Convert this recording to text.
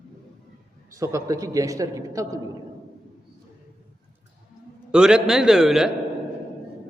Sokaktaki gençler gibi takılıyor. Öğretmeni de öyle.